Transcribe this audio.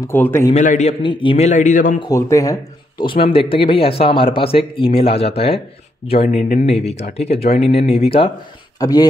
खोलते हैं email ID. अपनी ईमेल आईडी जब हम खोलते हैं तो उसमें हम देखते हैं कि भाई ऐसा हमारे पास एक ईमेल आ जाता है join Indian navy का, ठीक है, join Indian navy का। अब ये